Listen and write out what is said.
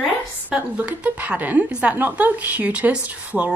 Dress, but look at the pattern. Is that not the cutest floral